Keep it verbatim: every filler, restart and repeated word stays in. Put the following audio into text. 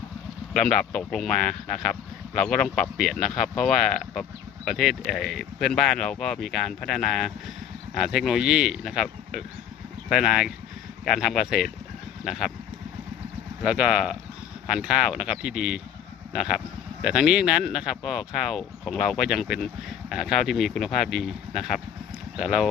ลำดับตกลงมานะครับ เราก็ต้องปรับเปลี่ยนนะครับ เพราะว่าประประเทศเพื่อนบ้านเราก็มีการพัฒนา เทคโนโลยีนะครับ พัฒนาการทำเกษตรนะครับ แล้วก็พันธุ์ข้าวนะครับที่ดี นะครับ แต่ทั้งนี้นั้นนะครับก็ข้าวของเราก็ยังเป็นข้าวที่มีคุณภาพดีนะครับ แต่เรา